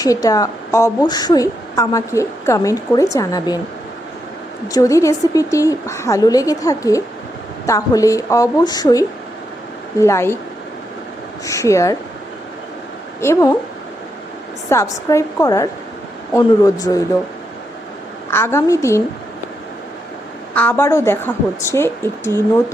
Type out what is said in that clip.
সেটা অবশ্যই আমাকে কমেন্ট করে জানাবেন। যদি রেসিপিটি ভালো লেগে থাকে তাহলে অবশ্যই লাইক, শেয়ার এবং সাবস্ক্রাইব করার অনুরোধ রইল। আগামী দিন আবারও দেখা হচ্ছে একটি নতুন।